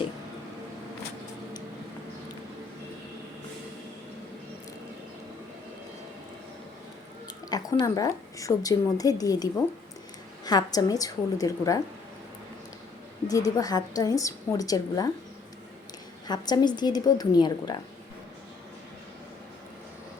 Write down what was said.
এখন আমরা সবজির মধ্যে দিয়ে দিব হাফ চামচ হলুদের গুঁড়া, দিয়ে দিব হাফ চামচ মরিচের গুঁড়া, হাফ চামচ দিয়ে দিব ধনিয়ার গুঁড়া।